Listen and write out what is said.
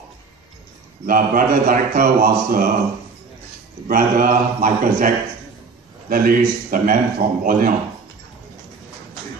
The brother director was Brother Michael Jack, that is the man from Borneo.